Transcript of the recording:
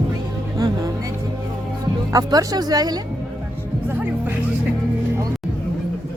Угу. Не тільки. А вперше у Звягелі? Взагалі вперше.